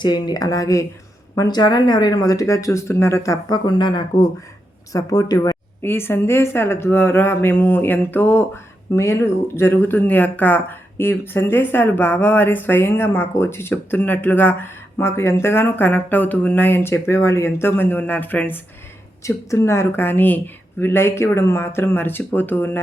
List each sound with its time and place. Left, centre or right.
0.0 s speech: centre